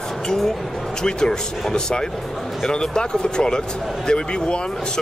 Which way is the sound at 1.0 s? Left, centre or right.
Centre.